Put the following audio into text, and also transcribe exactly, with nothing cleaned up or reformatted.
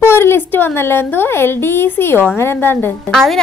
ഇപ്പൊ ഒരു ലിസ്റ്റ് വന്നല്ലോ, എന്തോ L D സിയോ അങ്ങനെ എന്താണ്ട്. അതിന്.